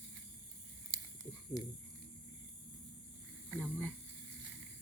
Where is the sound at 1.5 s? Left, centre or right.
Centre.